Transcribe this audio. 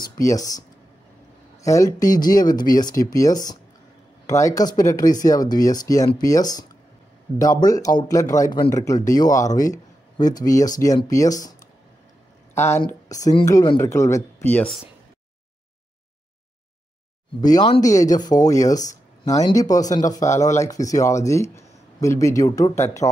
PS, LTGA with VSD PS, tricuspid atresia with VSD and PS, double outlet right ventricle DORV with VSD and PS, and single ventricle with PS. Beyond the age of 4 years, 90% of Fallot-like physiology will be due to tetralogy.